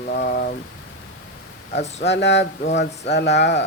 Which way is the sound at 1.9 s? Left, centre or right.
Left.